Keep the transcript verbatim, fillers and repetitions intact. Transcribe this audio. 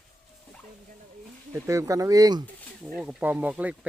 ไปเติมกันเอาเองโอ้กระปอมบอกเลข